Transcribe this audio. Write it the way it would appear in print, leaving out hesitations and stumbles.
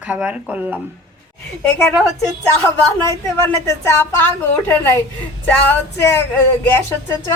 খাবার করলাম। এখানে হচ্ছে চা বানাইতে বানাইতে চা পাক ওঠে নাই, চা হচ্ছে গ্যাস হচ্ছে।